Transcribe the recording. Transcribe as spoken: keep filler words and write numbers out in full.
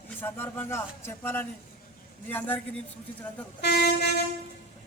ఈ సందర్భంగా చెప్పాలని మీ అందరికీ నేను సూచించడం జరుగుతుంది.